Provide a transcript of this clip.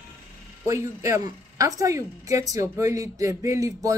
When you after you get your bay leaf boiled.